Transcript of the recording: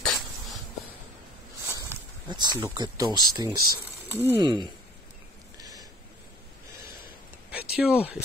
Let's look at those things. The patio,